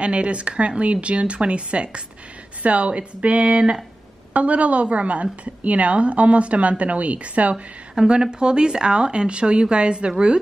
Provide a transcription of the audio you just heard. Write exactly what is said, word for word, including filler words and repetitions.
And it is currently June twenty-sixth. So it's been a little over a month, you know, almost a month and a week. So I'm gonna pull these out and show you guys the roots.